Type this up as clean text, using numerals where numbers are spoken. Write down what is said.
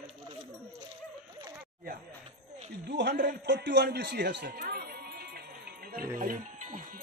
ये 241 BC है sir.